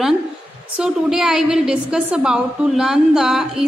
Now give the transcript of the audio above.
So today I will discuss about to learn the